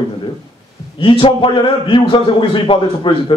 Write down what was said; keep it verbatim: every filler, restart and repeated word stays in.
있는데요. 이천팔 년에는 미국산 쇠고기 수입 반대 촛불 집회.